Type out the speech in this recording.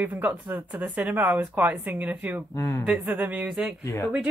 Even got to the cinema, I was quite singing a few bits of the music. Yeah. But we do.